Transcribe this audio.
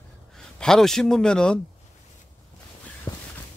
바로 심으면은.